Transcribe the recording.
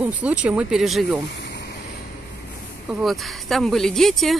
Любом случае мы переживем. Вот, там были дети.